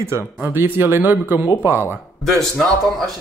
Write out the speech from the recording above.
Maar die heeft hij alleen nooit meer komen ophalen. Dus Nathan, als je